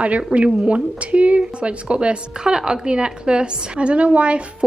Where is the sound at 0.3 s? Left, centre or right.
Right.